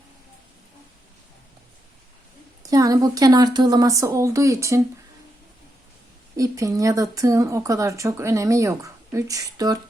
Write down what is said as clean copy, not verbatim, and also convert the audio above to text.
Yani bu kenar tığlaması olduğu için ipin ya da tığın o kadar çok önemi yok. 3-4.